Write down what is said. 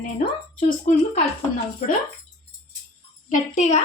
నేను చూసుకుంటూ కలుపుకుందాం. ఇప్పుడు గట్టిగా.